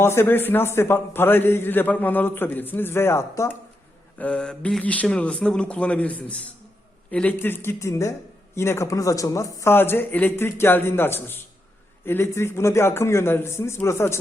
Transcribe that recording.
Muhasebe ve finans parayla ilgili departmanlarda tutabilirsiniz veyahut da bilgi işlemin odasında bunu kullanabilirsiniz. Elektrik gittiğinde yine kapınız açılmaz. Sadece elektrik geldiğinde açılır. Elektrik buna bir akım gönderirsiniz. Burası açılır.